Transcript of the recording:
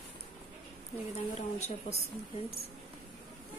ఈ విధంగా round shape వస్తుంది ఫ్రెండ్స్.